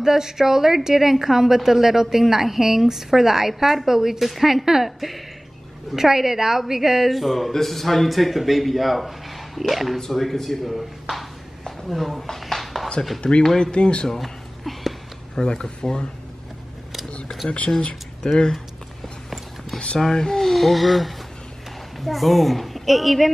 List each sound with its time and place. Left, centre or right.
0.0 s a woman's voice: centre
13.6 s speech: left
14.0 s a sound: centre
15.3 s speech: centre
17.5 s speech: left
17.8 s speech: centre
20.0 s a woman's voice: centre